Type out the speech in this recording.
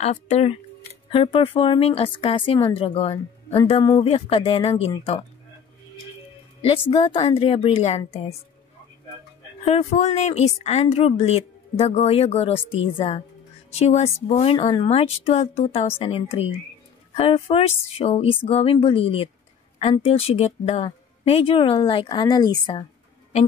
After her performing as Cassie Mondragon on the movie of Kadenang Ginto. Let's go to Andrea Brillantes. Her full name is Andrew Blit Dagoyo Gorostiza. She was born on March 12, 2003. Her first show is Going Bulilit until she get the major role like Annalisa. And